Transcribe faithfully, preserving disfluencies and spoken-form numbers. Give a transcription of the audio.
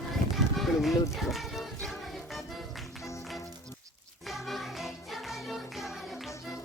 உள்ள விட்டுருவோம்.